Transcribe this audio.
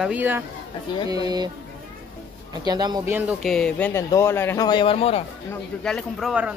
La vida. Así es. Aquí andamos viendo que venden dólares. ¿No va a llevar mora? No, ya le compró barrón.